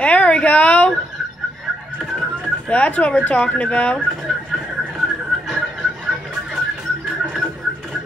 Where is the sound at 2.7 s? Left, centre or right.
Left.